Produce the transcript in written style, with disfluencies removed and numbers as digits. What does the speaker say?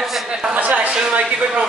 अच्छा, actual mic की कोई।